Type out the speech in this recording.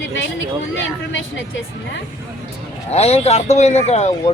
Bail నీకు ముందే information వచ్చేసిందా? ఇంకా అర్థమైంది ఇంకా.